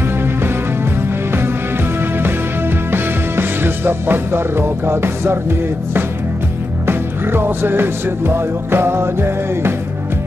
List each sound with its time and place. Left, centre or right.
2.9 s music: right
6.9 s music: right